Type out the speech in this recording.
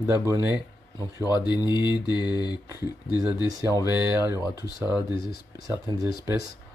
D'abonnés. Donc il y aura des nids, des ADC en vert, il y aura tout ça, certaines espèces.